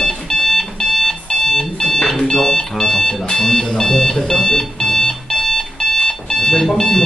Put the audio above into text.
Ah, attends, c'est la.